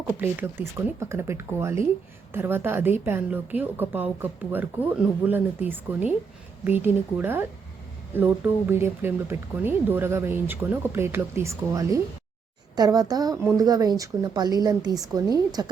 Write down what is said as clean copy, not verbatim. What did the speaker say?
ఒక ప్లేట్లోకి తీసుకొని పక్కన పెట్టుకోవాలి. తర్వాత అదే ప్యాన్లోకి ఒక పావు కప్పు వరకు నువ్వులను తీసుకొని వీటిని కూడా లో టు మీడియం ఫ్లేమ్లో పెట్టుకొని దూరగా వేయించుకొని ఒక ప్లేట్లోకి తీసుకోవాలి. తర్వాత ముందుగా వేయించుకున్న పల్లీలను తీసుకొని.